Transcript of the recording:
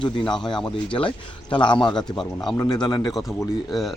যদি না হয় আমাদের এই জেলায়, তাহলে আম আগাতে পারবো না। আমরা নেদারল্যান্ডের কথা বলি,